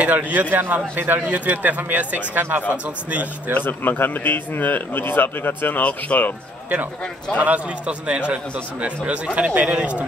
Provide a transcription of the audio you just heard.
Pedaliert werden, wenn pedaliert wird, darf man mehr als 6 km/h fahren, sonst nicht. Ja. Also man kann mit dieser Applikation auch steuern. Genau. Ich kann das Licht aus- und einschalten, das zum Beispiel. Also ich kann in beide Richtungen.